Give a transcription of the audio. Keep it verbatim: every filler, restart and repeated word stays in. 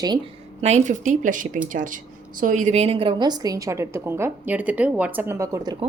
Chain nine fifty plus shipping charge. So இது வேணுங்கிறவங்க screenshot எடுத்துக்கோங்க. எடுத்துகிட்டு வாட்ஸ்அப் நம்பர் கொடுத்துருக்கோம்.